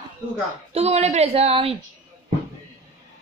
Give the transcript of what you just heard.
Luca. Tu come l'hai presa, Ami?